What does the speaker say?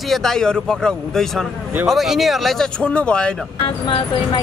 दाईहरू पक्राउ हुँदैछन्, अब यिनीहरूलाई चाहिँ छोड्नु भएन।